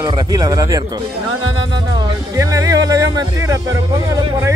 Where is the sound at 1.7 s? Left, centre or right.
Right.